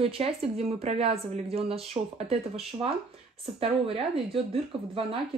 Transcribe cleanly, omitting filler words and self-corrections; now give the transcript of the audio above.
Той части, где мы провязывали, где у нас шов, от этого шва со второго ряда идет дырка в 2 накида.